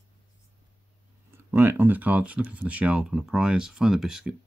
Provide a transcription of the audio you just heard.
Right, on this card, just looking for the shell to win a prize. Find the biscuit.